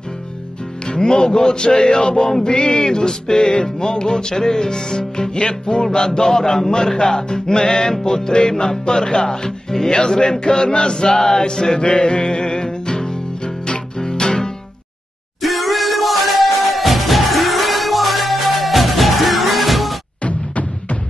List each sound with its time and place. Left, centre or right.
0.8 s music: left
15.4 s music: centre
20.2 s a sound: left